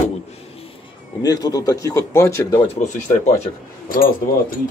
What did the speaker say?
Будет. У меня их тут вот таких вот пачек, давайте просто сосчитай пачек. Раз, два, три,